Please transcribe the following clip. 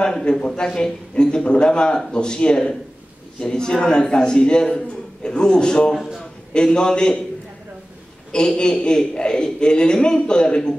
Reportaje en este programa Dossier que le hicieron al canciller ruso, en donde el elemento de